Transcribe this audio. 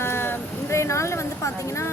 இன்றைய நாளில் வந்து பார்த்திங்கன்னா.